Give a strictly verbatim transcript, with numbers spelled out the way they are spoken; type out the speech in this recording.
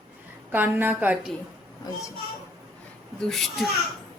কান্নাকাটি, ওই যে দুষ্টু।